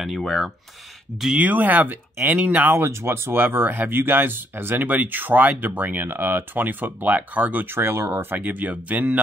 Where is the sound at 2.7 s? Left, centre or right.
Right.